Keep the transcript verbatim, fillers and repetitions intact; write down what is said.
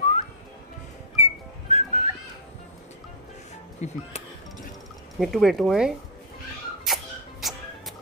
मिट्टू बेटू है।